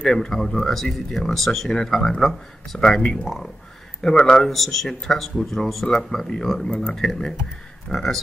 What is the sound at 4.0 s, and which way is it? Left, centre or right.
Speech, centre.